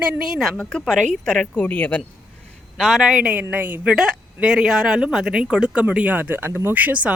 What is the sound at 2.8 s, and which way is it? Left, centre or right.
A woman's voice, centre.